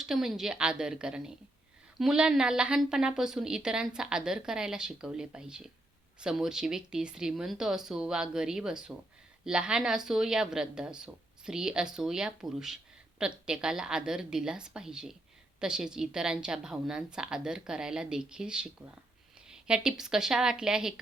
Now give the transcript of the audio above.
गोष्ट म्हणजे आदर करणे. मुलांना लहानपणापासून इतरांचा आदर करायला शिकवले पाहिजे. समोरची व्यक्ती श्रीमंत असो वा गरीब असो, लहान असो या वृद्ध असो, स्त्री असो या पुरुष, प्रत्येकाला आदर दिलाच पाहिजे. तसेच इतरांच्या भावनांचा आदर करायला देखील शिकवा. ह्या टिप्स कशा वाटल्या हे.